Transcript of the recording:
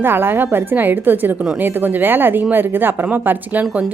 அழகாக பறித்து நான் எடுத்து வச்சிருக்கணும். நேற்று கொஞ்சம் வேலை அதிகமாக இருக்குது, அப்புறமா பறிச்சுக்கலான்னு கொஞ்சம்.